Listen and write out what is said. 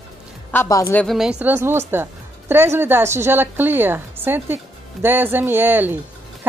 A base levemente translúcida. 3 unidades tigela Clear, 110 ml.